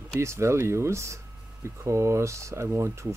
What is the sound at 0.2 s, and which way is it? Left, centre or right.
Speech, right.